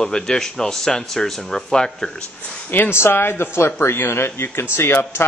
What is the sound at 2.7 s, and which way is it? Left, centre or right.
A man's voice, left.